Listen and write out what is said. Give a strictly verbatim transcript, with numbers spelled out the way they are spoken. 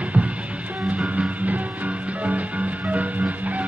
(no speech)